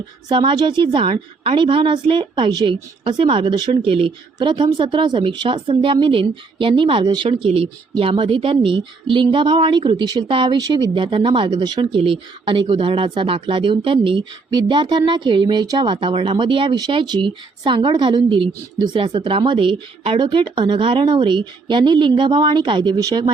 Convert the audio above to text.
समाजाची जाण आणि भान असले पाहिजे असे मार्गदर्शन केले. प्रथम सत्र समीक्षा संध्या मिलिंद यांनी मार्गदर्शन केले. यामध्ये त्यांनी लिंगभाव आणि कृतिशीलता याविषयी विद्यार्थ्यांना मार्गदर्शन केले. अनेक उदाहरणाचा दाखला देऊन त्यांनी विद्यार्थ्यांना खेळीमेळीच्या वातावरणामध्ये या विषयाची सांगड घालून दिली. दुसऱ्या सत्रामध्ये ॲडव्होकेट अनघा रणवरे यांनी लिंगभाव आणि कायदेविषयक.